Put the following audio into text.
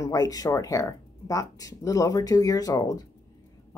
White short hair, about a little over 2 years old.